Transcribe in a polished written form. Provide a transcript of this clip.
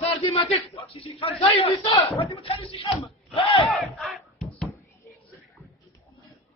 صار ديما تكتب. طيب يسار. ما تخليش يخمم.